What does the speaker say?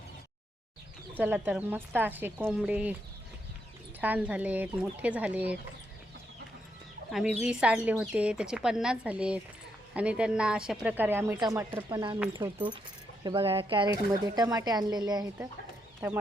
चला तर मस्त असे कोंबडे छान झालेत, मोठे झालेत. आम्ही 20 आणले होते, त्याचे 50 झालेत. आणि त्यांना अशा प्रकारे आम्ही टमाटर पण आणून ठेवतो. हे बघा, कॅरेटमध्ये टमाटे आणलेले आहेत.